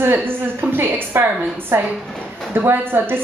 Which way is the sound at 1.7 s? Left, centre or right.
Right.